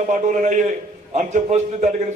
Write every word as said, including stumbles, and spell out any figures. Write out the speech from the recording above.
पाठवलं नाहीये. आमचे प्रश्न त्या ठिकाणी.